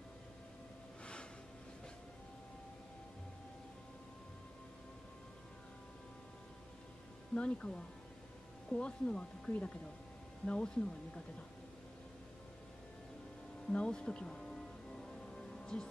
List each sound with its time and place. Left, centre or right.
7.3 s speech: left
13.7 s speech: left
14.5 s music: centre